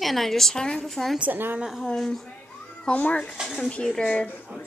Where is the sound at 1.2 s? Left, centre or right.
Right.